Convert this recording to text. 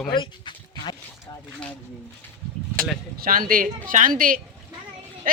શાંતિ શાંતિ.